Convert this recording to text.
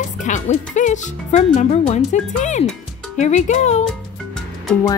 Let's count with fish from number 1 to 10. Here we go. 1.